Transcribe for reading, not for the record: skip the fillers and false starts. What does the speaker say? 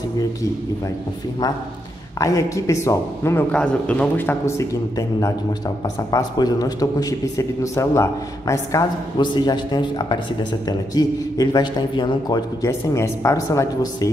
Vir aqui e vai confirmar. Aí aqui, pessoal, no meu caso, eu não vou estar conseguindo terminar de mostrar o passo a passo, pois eu não estou com o chip inserido no celular. Mas caso você já tenha aparecido essa tela aqui, ele vai estar enviando um código de SMS para o celular de vocês.